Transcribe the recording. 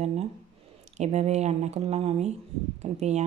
না। এভাবে রান্না করলাম আমি, কারণ পেঁয়াজ।